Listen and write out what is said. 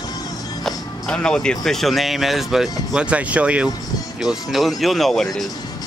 I don't know what the official name is, but once I show you, you'll know what it is.